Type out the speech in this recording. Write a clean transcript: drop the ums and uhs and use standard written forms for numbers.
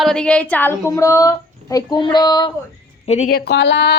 ওদিকে এই চাল কুমড়ো, এই কুমড়ো, এদিকে কলা।